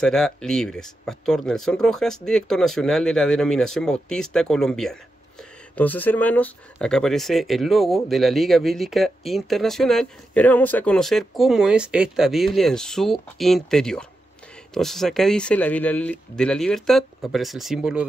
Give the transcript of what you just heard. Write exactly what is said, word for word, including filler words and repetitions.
Hará libres. Pastor Nelson Rojas, director nacional de la Denominación Bautista Colombiana. Entonces, hermanos, acá aparece el logo de la Liga Bíblica Internacional y ahora vamos a conocer cómo es esta Biblia en su interior. Entonces acá dice la Biblia de la Libertad, aparece el símbolo.